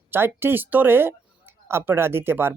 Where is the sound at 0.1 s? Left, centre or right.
Right.